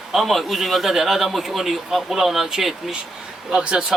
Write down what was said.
Ama uzun yolda değil. Adam o ki onu kulağına şey etmiş. Bak sen.